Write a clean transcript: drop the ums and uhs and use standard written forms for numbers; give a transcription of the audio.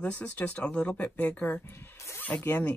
This is just a little bit bigger. Again, the